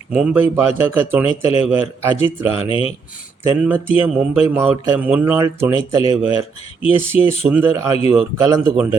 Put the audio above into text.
மும்பை பாஜக துணைத் தலைவர் அஜித் ரானே, தென்மத்திய மும்பை மாவட்ட முன்னாள் துணைத் தலைவர் SA Sundar ஆகியோர் கலந்து கொண்டனர்.